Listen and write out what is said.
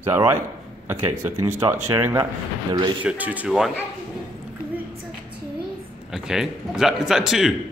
Is that right? Okay, so can you start sharing that in the ratio 2 to 1? I can do groups of twos. Okay, is that 2?